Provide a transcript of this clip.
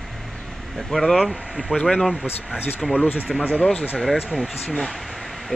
¿De acuerdo? Y pues bueno, pues así es como luce este Mazda 2. Les agradezco muchísimo.